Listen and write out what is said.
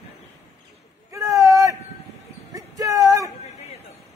Gerak! Bincang!